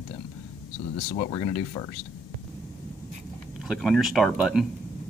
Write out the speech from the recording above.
Them. So this is what we're going to do first. Click on your start button.